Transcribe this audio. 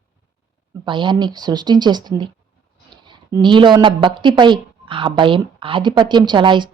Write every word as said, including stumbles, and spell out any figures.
భయాన్ని సృష్టించేస్తుంది. నీలో ఉన్న భక్తిపై ఆ భయం ఆధిపత్యం చలాయిస్తుంది.